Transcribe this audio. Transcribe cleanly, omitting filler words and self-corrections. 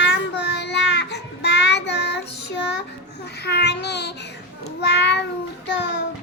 बादशहाने वाळूत.